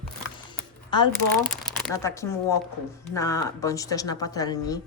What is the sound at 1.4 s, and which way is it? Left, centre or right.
A woman's voice, centre.